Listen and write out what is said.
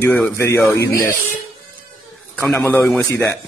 Do a video eating this. Comment down below if you want to see that.